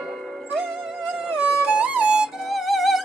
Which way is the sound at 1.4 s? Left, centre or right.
Right.